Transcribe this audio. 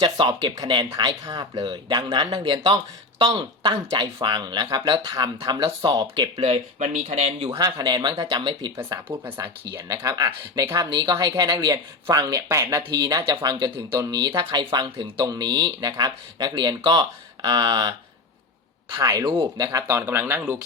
จะสอบเก็บคะแนนท้ายคาบเลย ดังนั้นนักเรียนต้องตั้งใจฟังนะครับ แล้วทำแล้วสอบเก็บเลย มันมีคะแนนอยู่ 5 คะแนนมั้งถ้าจำไม่ผิดภาษาพูดภาษาเขียนนะครับอ่ะในคาบนี้ก็ให้แค่นักเรียนฟังเนี่ย8นาทีนะจะฟังจนถึงตรงนี้ ถ้าใครฟังถึงตรงนี้นะครับ นักเรียนก็ ถ่ายรูปนะครับ ตอนกำลังนั่งดู